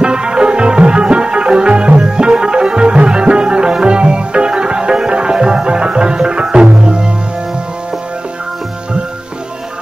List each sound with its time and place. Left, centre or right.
0.0 s music: right